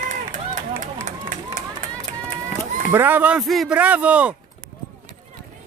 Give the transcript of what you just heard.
Μπράβο, Ανθή, μπράβο!